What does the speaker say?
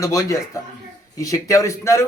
భోజనం చేస్తా. ఈ శక్తి ఎవరు ఇస్తున్నారు?